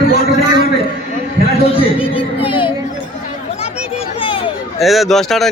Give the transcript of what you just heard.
খেলা চলছে। এই যে 10টা।